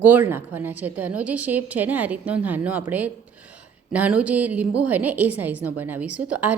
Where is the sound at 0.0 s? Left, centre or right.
Centre.